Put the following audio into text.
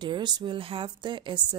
Will have the